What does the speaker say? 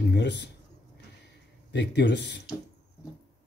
Bilmiyoruz. Bekliyoruz.